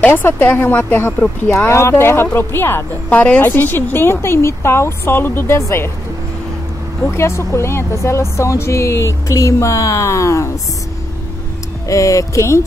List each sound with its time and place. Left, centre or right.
0.0 s speech: left
1.7 s speech: left
7.1 s speech: left
11.9 s speech: left